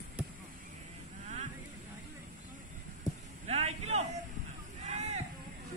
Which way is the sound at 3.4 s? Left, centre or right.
Right.